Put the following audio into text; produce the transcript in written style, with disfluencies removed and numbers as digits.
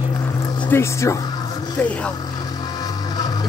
Stay strong. Stay healthy.